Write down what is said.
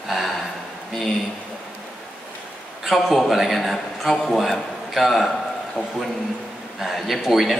มี ครอบครัวก่อนอะไรกันนะครับ ครอบครัวครับก็ขอบคุณ ยายปุ๋ยนะ